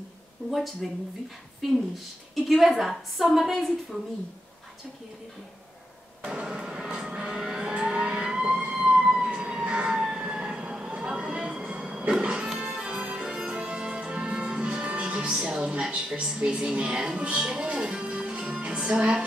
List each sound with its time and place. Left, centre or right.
0.8 s a woman's voice: centre
2.3 s a woman's voice: centre
6.2 s vehicle: centre
12.2 s music: right
15.8 s speech: centre